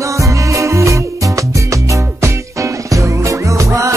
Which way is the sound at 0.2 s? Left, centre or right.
Right.